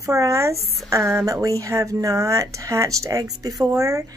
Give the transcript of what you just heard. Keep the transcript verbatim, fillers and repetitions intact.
For us. Um, we have not hatched eggs before.